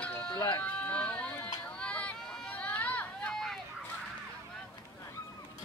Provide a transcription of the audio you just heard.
Relax.